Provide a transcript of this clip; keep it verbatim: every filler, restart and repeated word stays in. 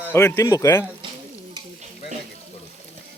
ಅವೇನು ತಿಂಬುಕ?